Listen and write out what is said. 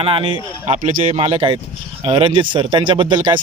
आणि आपले जे मालक आहेत रणजित सर, त्यांच्याबद्दल काय?